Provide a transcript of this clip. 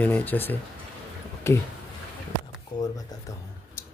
नीचे से। ओके, आपको और बताता हूँ।